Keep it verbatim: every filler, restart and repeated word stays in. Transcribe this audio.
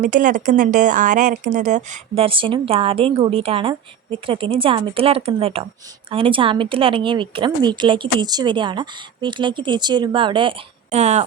ജാമ്യത്തിൽ ഇറക്കുന്നുണ്ട്. ആരാ ഇറക്കുന്നത്? ദർശനും രാധയും കൂടിയിട്ടാണ് വിക്രത്തിനെ ജാമ്യത്തിൽ ഇറക്കുന്നത് കേട്ടോ. അങ്ങനെ ജാമ്യത്തിലിറങ്ങിയ വിക്രം വീട്ടിലേക്ക് തിരിച്ചു വരികയാണ്. വീട്ടിലേക്ക് തിരിച്ചു വരുമ്പോൾ അവിടെ.